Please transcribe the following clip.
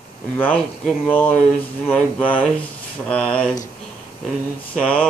Michael Miller is my best friend, and so.